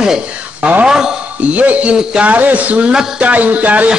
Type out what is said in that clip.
है। और ये इनकार सुन्नत का इनकार।